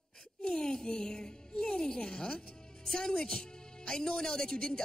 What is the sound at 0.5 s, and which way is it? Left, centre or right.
A woman's voice, left.